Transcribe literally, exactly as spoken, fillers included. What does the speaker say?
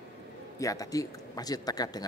Ya, tadi masih terkait dengan